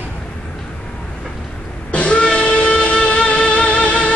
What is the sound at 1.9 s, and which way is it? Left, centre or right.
Music, left.